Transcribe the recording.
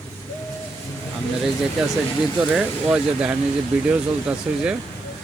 আপনার এই যে ক্যাসেট ভিতরে ওই যে দেখেন, এই যে ভিডিও চলতেছে, ওই যে।